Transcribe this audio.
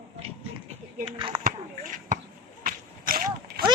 Yan naman. Uy,